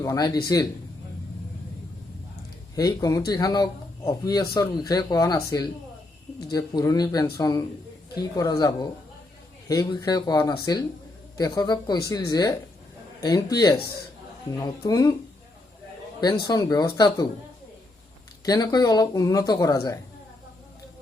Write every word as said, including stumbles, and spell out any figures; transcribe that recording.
বনাই দিছিল, সেই কমিটিখনক অ' পি এছৰ বিষয়ে কোৱা নাছিল যে পুৰণি পেঞ্চন কি কৰা যাব, সেই বিষয়ে কোৱা নাছিল। তেখেতক কৈছিল যে N P S, নতুন পেঞ্চন ব্যৱস্থাটো কেনেকৈ অলপ উন্নত কৰা যায়।